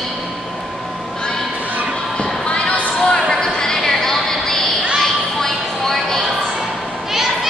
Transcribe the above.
Final score for competitor Elvin Lee, 8.48.